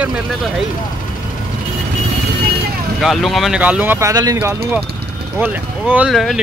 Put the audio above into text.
मेरे लिए तो है ही। निकाल लूंगा मैं, निकाल लूंगा, पैदल ही निकाल लूंगा। ओ ले, ओ ले।